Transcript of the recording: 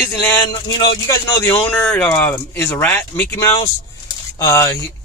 Disneyland, you know, you guys know the owner is a rat, Mickey Mouse.